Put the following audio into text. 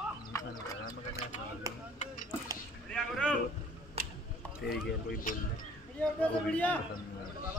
तेरी गैल कोई बोल ले वो भी पसंद नहीं है।